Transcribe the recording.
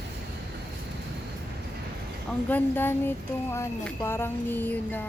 Ang ganda nitong ano, parang neon na.